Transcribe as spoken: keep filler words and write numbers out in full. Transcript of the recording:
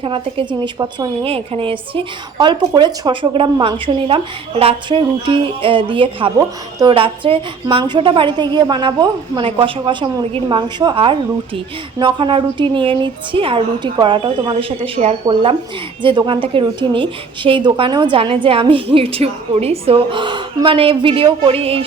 খানা থেকে জিনিসপত্র নিয়ে এখানে এসেছি। অল্প করে ছশো গ্রাম মাংস নিলাম, রাত্রে রুটি দিয়ে খাবো। তো রাত্রে মাংসটা বাড়িতে গিয়ে বানাবো, মানে কষা কষা মুরগির মাংস আর রুটি। নখানা রুটি নিয়ে নিচ্ছি। আর রুটি করাটাও তোমাদের সাথে শেয়ার করলাম। যে দোকান থেকে রুটি নিই সেই দোকানেও জানে যে আমি ইউটিউব করি, সো মানে ভিডিও করি এই।